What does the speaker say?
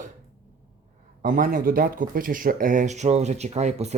А в мене в додатку пише, що вже чекає посилка.